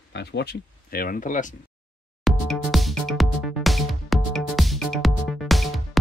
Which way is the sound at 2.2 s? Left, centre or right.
Centre.